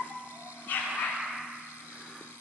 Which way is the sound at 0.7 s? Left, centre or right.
Left.